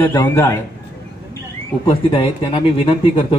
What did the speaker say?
जवंजाळ उपस्थित आहेत, त्यांना मी विनंती करतो.